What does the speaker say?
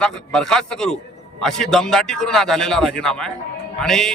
बरखास्त करू अशी दमदाटी करून हा झालेला राजीनामा आहे. आणि.